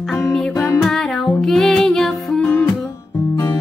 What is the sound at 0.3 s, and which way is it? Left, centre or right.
Music, centre.